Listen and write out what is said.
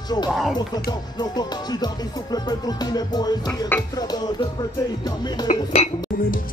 Show. Pot să dau non-stop și dau din suflet pentru tine poezie de stradă despre cei ca mine.